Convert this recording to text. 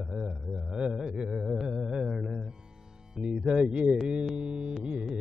నిధయే.